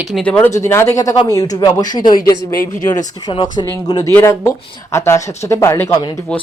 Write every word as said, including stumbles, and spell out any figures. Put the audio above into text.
দেখে নিতে পারো। যদি না দেখে থাকো, আমি ইউটিউবে অবশ্যই তো এই এই ভিডিও ডিসক্রিপশন বক্সে লিঙ্কগুলো দিয়ে রাখবো, আর তার সাথে সাথে পারলে কমিউনিটি পোস্ট।